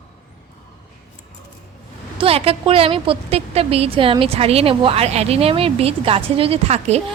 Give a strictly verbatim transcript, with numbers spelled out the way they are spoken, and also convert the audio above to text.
তো এক এক করে আমি প্রত্যেকটা বীজ আমি ছাড়িয়ে নেব। আর অ্যাডিনিয়ামের বীজ গাছে যদি থাকে।